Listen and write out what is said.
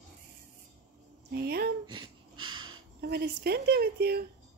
I am. I'm going to spend it with you.